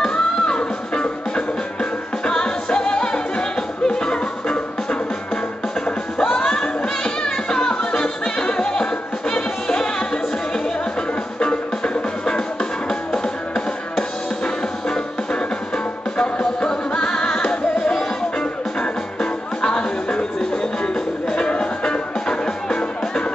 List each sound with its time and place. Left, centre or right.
0.0 s music: centre
6.1 s music: centre
11.3 s music: left
14.4 s music: centre
19.6 s music: left